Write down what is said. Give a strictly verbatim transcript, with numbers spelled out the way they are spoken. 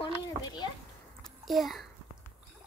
Want me in a video? Yeah.